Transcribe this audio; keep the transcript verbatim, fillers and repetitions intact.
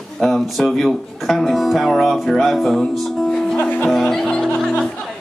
Um, so if you'll kindly power off your iPhones. Uh,